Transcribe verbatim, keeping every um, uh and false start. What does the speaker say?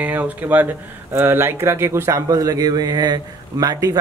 हैं। उसके बाद लाइक्रा के कुछ सैम्पल्स लगे हुए हैं, मैटी।